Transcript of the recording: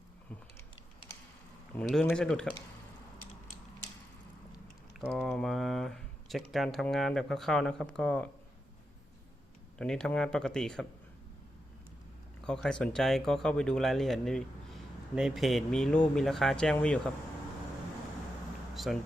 หมุนลื่นไม่สะดุดครับ ก็มาเช็คการทำงานแบบคร่าวๆนะครับ ก็ ตอนนี้ทำงานปกติครับ ก็ใครสนใจก็เข้าไปดูรายละเอียดในเพจมีรูปมีราคาแจ้งไว้อยู่ครับ สน